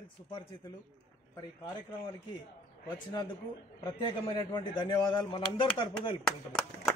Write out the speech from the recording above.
సుపరిచితులు. మరి ఈ కార్యక్రమానికి వచ్చినందుకు ప్రత్యేకమైనటువంటి ధన్యవాదాలు మనందరి తరఫున తెలుపుకుంటున్నాం.